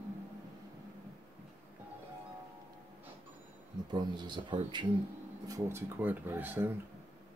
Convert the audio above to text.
And the bronze is approaching 40 quid very soon.